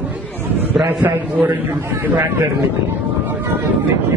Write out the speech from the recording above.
Brassage bu war a jëm ci fraternité. Nit ñi.